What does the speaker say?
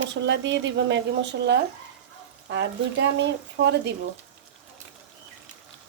মশলা দিয়ে দিব, ম্যাগি মশলা, আর দুইটা আমি পরে দিব।